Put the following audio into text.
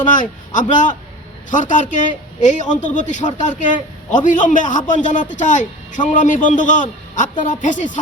নাই। আমরা সরকারকে, এই অন্তর্বর্তী সরকারকে অবিলম্বে আহ্বান জানাতে চাই, সংগ্রামী বন্ধুগণ, আপনারা ফ্যাসিস্ট।